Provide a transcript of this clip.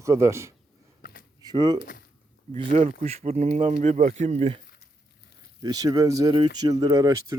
Bu kadar. Şu güzel kuşburnumdan bir bakayım bir. Eşi benzeri 3 yıldır araştırıyorum.